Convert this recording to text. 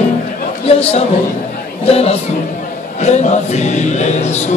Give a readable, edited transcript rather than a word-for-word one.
Y el sabor del azul de marfil en su.